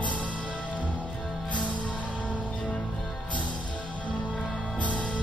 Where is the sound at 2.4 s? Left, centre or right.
Centre.